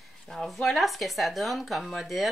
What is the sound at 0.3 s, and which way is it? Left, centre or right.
Speech, centre.